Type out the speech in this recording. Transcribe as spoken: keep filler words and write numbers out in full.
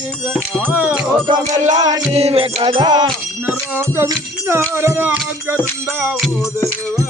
లోకమెల్లా నీవే కదా. రోగ విఘ్నారాగరుండా ఓ దేవా.